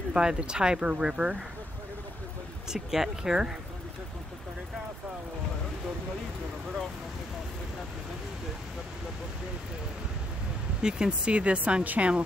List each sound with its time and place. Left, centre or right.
0.1 s speech: centre
2.7 s speech: centre
10.8 s speech: centre; by 12.1 s right